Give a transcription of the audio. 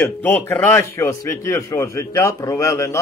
До кращого, святішого життя провели нас.